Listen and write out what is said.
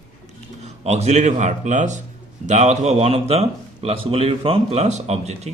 Auxiliary verb plus the অথবা one of the plus superlative form plus object, ঠিক।